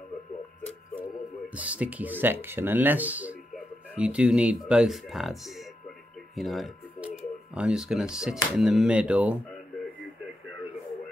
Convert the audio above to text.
the sticky section, unless you do need both pads. You know, I'm just going to sit it in the middle.